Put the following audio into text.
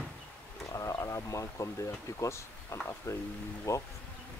Arab man come there, pick us, and after he walk.